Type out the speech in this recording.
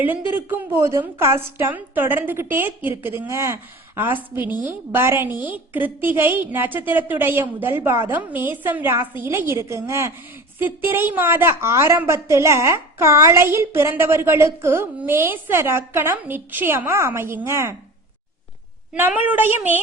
எழுந்திருக்கும் போதும் கஷ்டம் தொடர்ந்துகிட்டே இருக்குதுங்க. அஸ்வினி, பரணி, கிருத்திகை நட்சத்திரத்துடைய முதல் பாதம் மேசம் ராசியில இருக்குங்க. சித்திரை மாத ஆரம்பத்துல காலையில் பிறந்தவர்களுக்கு மேச லக்கணம் நிச்சயமா அமையுங்க. நம்மளுடைய